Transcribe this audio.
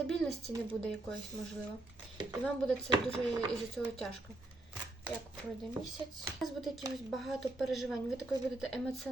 Стабільності не буде якоїсь, можливо. І вам буде це дуже із-за цього тяжко. Як пройде місяць? У вас буде якихось багато переживань. Ви такою будете емоціональною.